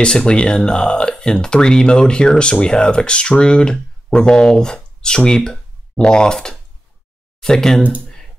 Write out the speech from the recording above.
Basically in 3D mode here. So we have extrude, revolve, sweep, loft, thicken.